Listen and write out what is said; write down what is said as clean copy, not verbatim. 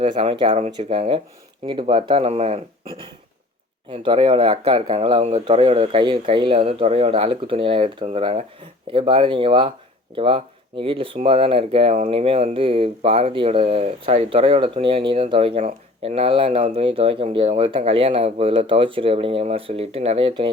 சமைக்க ஆரம்பிச்சிருக்காங்க. இங்கிட்டு பார்த்தா நம்ம துரையோட அக்கா இருக்காங்கள்ல, அவங்க துரையோட கையில் வந்து துரையோட அழுக்கு துணியெல்லாம் எடுத்துகிட்டு வந்துடுறாங்க. ஏ பாரதி, இங்கே வா, இங்கே வா, நீ வீட்டில் சும்மா தானே இருக்க, இனிமே வந்து பாரதியோட சாரி துரையோட துணியை நீ தான் துவைக்கணும், என்னாலலாம் நான் துணி துவைக்க முடியாது, உங்களுக்கு தான் கல்யாணம் ஆக போகுதுல்ல, துவைச்சிரு அப்படிங்கிற மாதிரி சொல்லிட்டு நிறைய துணி.